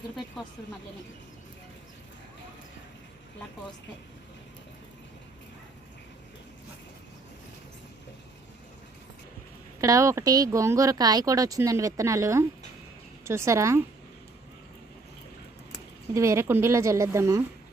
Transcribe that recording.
దగ్గర పెట్టుకొస్తుంది మళ్ళీ ఇలా కోస్తే. ఇక్కడ ఒకటి గోంగూర కాయ కూడా వచ్చిందండి, విత్తనాలు చూసారా. ఇది వేరే కుండీలో జల్లేద్దాము.